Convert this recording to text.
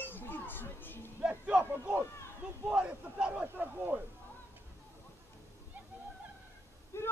Блядь, Степа, гусь! Ну борется, второй страхует!